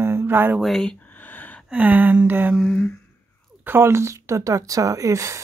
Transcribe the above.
right away, and call the doctor if